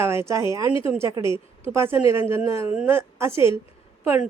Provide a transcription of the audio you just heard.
लावायचं आहे. आणि तुमच्याकडे तुपाचं निरंजन न असेल पण.